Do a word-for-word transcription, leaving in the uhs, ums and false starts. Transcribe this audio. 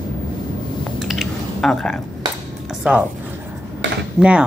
Okay, so now.